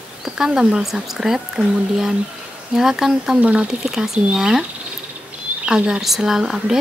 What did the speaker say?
Tekan tombol subscribe, kemudian nyalakan tombol notifikasinya agar selalu update.